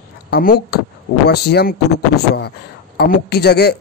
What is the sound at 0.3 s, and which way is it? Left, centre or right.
A man's voice, left.